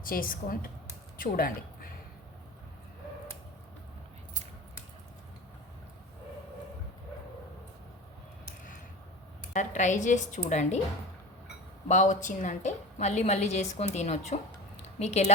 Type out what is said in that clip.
చేసుకొని చూడండి. ట్రై చేసి చూడండి. బాగా వచ్చిందంటే మళ్ళీ మళ్ళీ చేసుకొని తినొచ్చు. మీకు ఎలా.